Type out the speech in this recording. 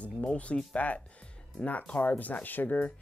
Mostly fat, not carbs, not sugar.